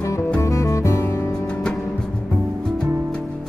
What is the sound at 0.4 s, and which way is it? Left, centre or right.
Music, left.